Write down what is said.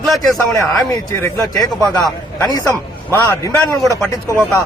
Regular చేస్తామని హామీ ఇచ్చి రెగ్యులర్ చేయకపోగా కనీసం మా డిమాండ్ను కూడా పట్టించుకోక.